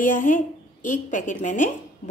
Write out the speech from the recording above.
लिया है। एक पैकेट मैंने।